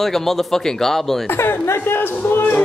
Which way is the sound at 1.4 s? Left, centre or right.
Left.